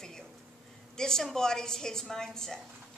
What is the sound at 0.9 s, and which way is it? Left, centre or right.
A woman's voice, centre.